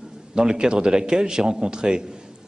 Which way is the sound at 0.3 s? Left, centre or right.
Centre.